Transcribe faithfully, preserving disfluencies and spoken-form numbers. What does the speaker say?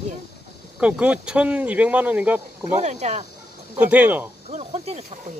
예. 그럼 그 천이백만 원인가? 그만 그거는 이제 컨테이너. 그거는 컨테이너 찾고.